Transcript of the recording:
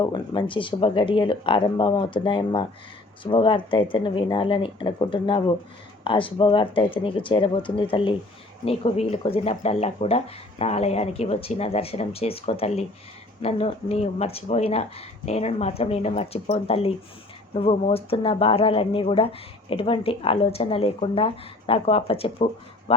మంచి శుభ గడియలు ఆరంభమవుతున్నాయమ్మా. శుభవార్త అయితే నువ్వు వినాలని అనుకుంటున్నావు. ఆ శుభవార్త అయితే నీకు చేరబోతుంది తల్లి. నీకు వీలు కుదిరినప్పుడల్లా కూడా నా ఆలయానికి వచ్చి నా దర్శనం చేసుకో తల్లి. నన్ను నీవు మర్చిపోయినా నేను మాత్రం నిన్ను మర్చిపోను తల్లి. నువ్వు మోస్తున్న భారాలన్నీ కూడా ఎటువంటి ఆలోచన లేకుండా నాకు అప్పచెప్పు.